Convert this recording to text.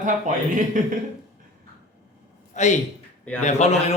ถ้าปล่อยนี่ เอ้ย เดี๋ยวเขาลงไอ้